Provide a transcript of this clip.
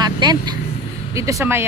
Tent dito sa may